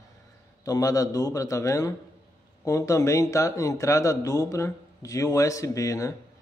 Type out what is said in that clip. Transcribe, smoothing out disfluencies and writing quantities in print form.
Tomada dupla, tá vendo? Com também tá entrada dupla de USB, né?